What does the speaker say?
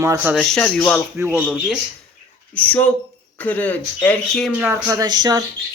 Arkadaşlar, yuvalık büyük olur diye. Şokırı erkeğimle arkadaşlar.